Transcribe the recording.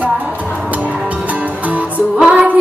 So I